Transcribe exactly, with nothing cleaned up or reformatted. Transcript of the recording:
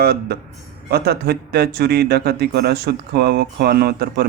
অর্থাৎ হত্যা, চুরি, ডাকাতি করা, সুদ খাওয়া ও খাওয়ানো, তারপর।